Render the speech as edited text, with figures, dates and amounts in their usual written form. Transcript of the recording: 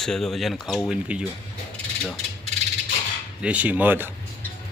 છે જો, જેને ખાવું હોય ને કીજો. જો, દેશી મધ.